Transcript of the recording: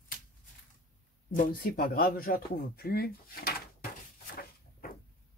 Bon, c'est pas grave, je la trouve plus.